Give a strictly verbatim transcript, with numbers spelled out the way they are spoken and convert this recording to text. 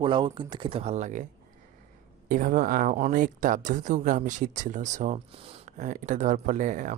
পোলাও কিন্তু খেতে ভালো লাগে। এভাবে অনেক তাপ, যেহেতু গ্রামে শীত ছিল, সো এটা দেওয়ার ফলে।